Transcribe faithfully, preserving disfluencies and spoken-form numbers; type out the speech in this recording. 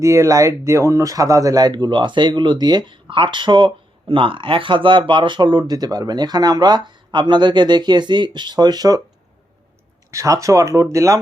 দিয়ে, লাইট দিয়ে, অন্য সাদা যে লাইটগুলো আছে এগুলো দিয়ে আটশো না এক হাজার বারোশো লোড দিতে পারবেন। এখানে আমরা আপনাদেরকে দেখিয়েছি ছয়শো সাতশো ওয়াট লোড দিলাম।